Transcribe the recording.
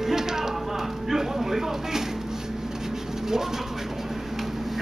一家男啊，以為我同你嗰個飛，我都唔想同你講。